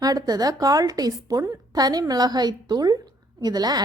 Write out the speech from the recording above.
அடுத்ததாக 1/4 டீஸ்பூன் தனி மிளகாய் தூள் இதில்.